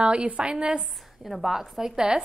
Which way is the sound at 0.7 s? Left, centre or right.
Centre.